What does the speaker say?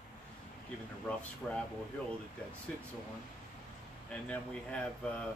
Given the rough Scrabble hill that that sits on. And then we have